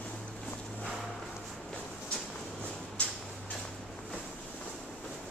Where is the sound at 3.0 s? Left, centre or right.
Left.